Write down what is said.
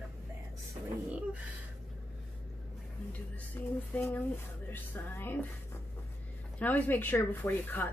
Up that sleeve. And do the same thing on the other side. And always make sure before you cut.